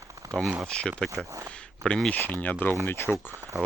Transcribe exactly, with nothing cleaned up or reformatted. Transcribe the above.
Там у нас ще таке приміщення, дровничок.